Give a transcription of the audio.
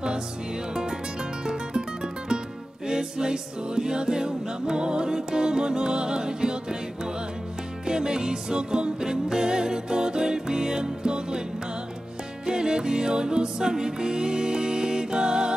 Pasión. Es la historia de un amor como no hay otra igual, que me hizo comprender todo el bien, todo el mal, que le dio luz a mi vida.